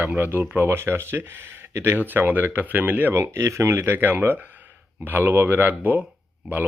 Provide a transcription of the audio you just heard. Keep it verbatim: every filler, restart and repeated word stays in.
আমরা দূর প্রবাসে আসছি। এটাই হচ্ছে আমাদের একটা ফ্যামিলি এবং এই ফ্যামিলিটাকে আমরা ভালোভাবে রাখবো, ভালো।